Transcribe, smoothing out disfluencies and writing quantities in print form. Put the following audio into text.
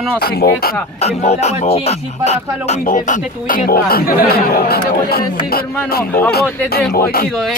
No se queja, que me habla guachín, si para Halloween te viste tu vieja. Te voy a decir, hermano, a vos te dejo herido.